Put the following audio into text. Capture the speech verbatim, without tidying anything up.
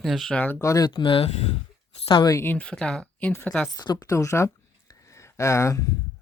Że algorytmy w całej infra, infrastrukturze e,